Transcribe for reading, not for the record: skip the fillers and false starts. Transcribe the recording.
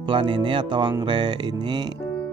Plant ini atau anggrek ini.